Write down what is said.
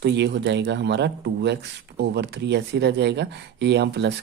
तो ये हो जाएगा हमारा 2x over 3 ऐसे रह जाएगा, ये हम प्लस।